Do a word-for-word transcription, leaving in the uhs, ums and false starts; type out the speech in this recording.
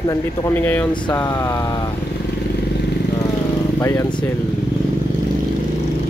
Nandito kami ngayon sa uh, Buy and Sell.